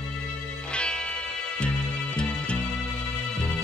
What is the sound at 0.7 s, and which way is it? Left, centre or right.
Music, left.